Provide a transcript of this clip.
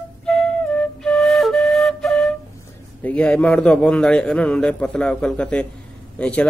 ᱴᱷᱤᱠ ᱜᱮᱭᱟ, ᱟᱭᱢᱟ ᱦᱚᱲ ᱫᱚ ᱵᱟᱵᱚᱱ ᱫᱟᱲᱮᱭᱟᱜ ᱠᱟᱱᱟ ᱱᱚᱰᱮ ᱯᱟᱛᱞᱟ ᱚᱠᱟ ᱞᱮᱠᱟᱛᱮ ᱪᱟᱞᱟᱜ᱾